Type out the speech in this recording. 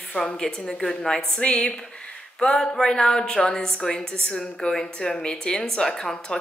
From getting a good night's sleep. But right now John is going to soon go into a meeting, so I can't talk.